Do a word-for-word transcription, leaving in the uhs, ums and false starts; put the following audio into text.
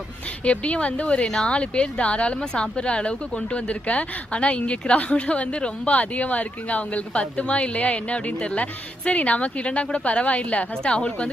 எப்படியும் வந்து ஒரு நாலு பேர் தாராளமாக சாப்பிட்ற அளவுக்கு கொண்டு வந்திருக்கேன். ஆனால் இங்கே க்ரௌடு வந்து ரொம்ப அதிகமாக இருக்குங்க. அவங்களுக்கு பத்துமா இல்லையா என்ன அப்படின்னு தெரியல. சரி, நமக்கு இல்லைன்னா கூட பரவாயில்ல, ஃபர்ஸ்ட் அவங்களுக்கு வந்து.